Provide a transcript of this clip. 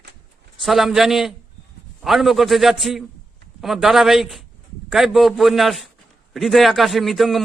সালাম জানিয়ে আরম্ভ করতে যাচ্ছি আমার ধারাবাহিক কাব্য উপন্যাস হৃদয় আকাশে মৃতঙ্গ।